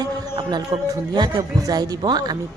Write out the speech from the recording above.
আপোনালোকক ধুনীয়াকৈ বুজাই দিব। আমি।